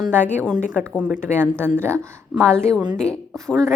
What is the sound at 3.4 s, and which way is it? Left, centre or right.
Speech, right.